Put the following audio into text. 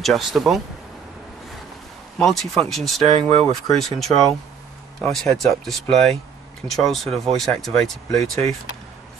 Adjustable. Multifunction steering wheel with cruise control, nice heads-up display, controls for the voice activated Bluetooth.